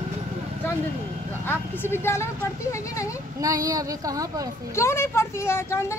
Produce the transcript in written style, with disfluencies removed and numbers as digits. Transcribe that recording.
चांदनी, आप किसी विद्यालय में पढ़ती है कि नहीं? नहीं, अभी कहाँ पढ़ती है। क्यों नहीं पढ़ती है चांदनी?